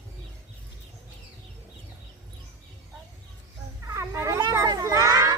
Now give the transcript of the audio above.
અરે સસલા.